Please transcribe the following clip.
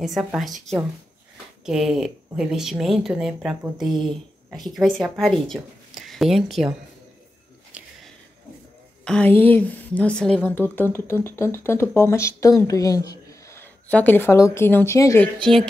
Essa parte aqui, ó, que é o revestimento, né, pra poder... Aqui que vai ser a parede, ó. Bem aqui, ó. Aí, nossa, levantou tanto, tanto, tanto, tanto pó, mas tanto, gente. Só que ele falou que não tinha jeito, tinha